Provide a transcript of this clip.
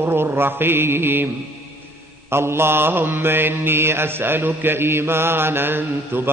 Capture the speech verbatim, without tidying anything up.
رحيم. اللهم إني أسألك إيمانا.